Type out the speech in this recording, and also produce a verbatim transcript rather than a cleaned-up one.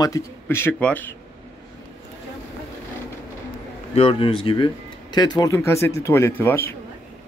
Otomatik ışık var. Gördüğünüz gibi. Thetford'un kasetli tuvaleti var.